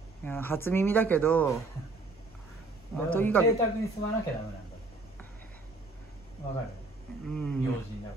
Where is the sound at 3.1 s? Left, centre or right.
Centre.